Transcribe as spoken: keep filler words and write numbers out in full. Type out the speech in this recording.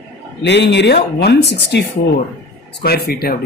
Laying area one sixty four square feet. அப்படி.